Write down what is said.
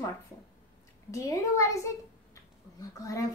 Smartphone. Do you know what is it? Oh my god, I'm